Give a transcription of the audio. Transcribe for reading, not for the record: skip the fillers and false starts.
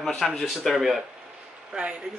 Much time to just sit there and be like, Right.